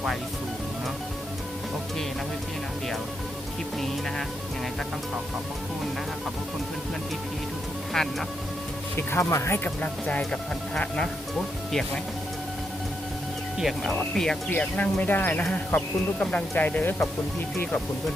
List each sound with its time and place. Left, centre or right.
7.9 s speech: centre
9.1 s speech: left
9.6 s speech: centre
13.6 s speech: centre
14.5 s speech: left